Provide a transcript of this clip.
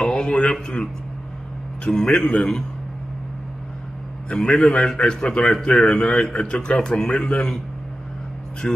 All the way up to Midland. And Midland, I spent the night there, and then I took off from Midland to